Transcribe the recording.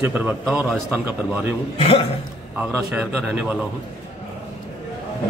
प्रवक्ता और राजस्थान का प्रभारी हूँ, आगरा शहर का रहने वाला हूँ।